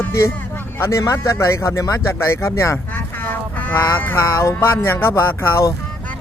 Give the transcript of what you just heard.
อันนี้มาจากไหนครับเนี่ยมาจากไหนครับเนี่ย ผาขาวบ้านหยังครับผาขาว บ้าน